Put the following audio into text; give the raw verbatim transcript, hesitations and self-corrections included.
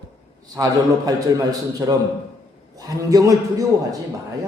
사 절로 팔 절 말씀처럼 환경을 두려워하지 말아야.